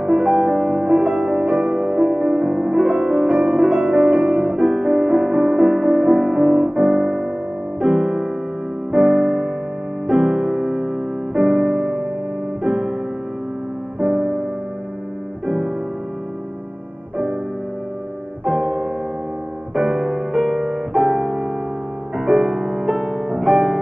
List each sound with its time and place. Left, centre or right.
0.0 s music: centre
1.1 s music: right
1.4 s music: centre
8.9 s music: centre
10.2 s music: centre
13.9 s music: centre
15.4 s keyboard: centre
18.4 s music: centre
19.7 s music: centre
20.6 s music: centre